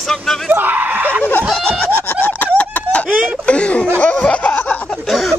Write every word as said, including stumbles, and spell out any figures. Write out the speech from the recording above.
Socken damit.